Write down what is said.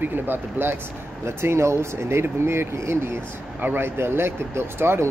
Speaking about the blacks, Latinos, and Native American Indians, all right, the elective, the starting.